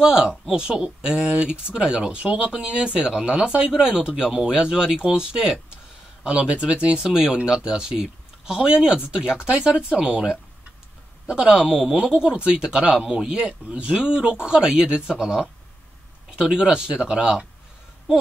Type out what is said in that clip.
は、もういくつくらいだろう。小学2年生だから7歳ぐらいの時はもう親父は離婚して、別々に住むようになってたし、母親にはずっと虐待されてたの、俺。だからもう物心ついてから、もう家、16から家出てたかな、一人暮らししてたから、もう。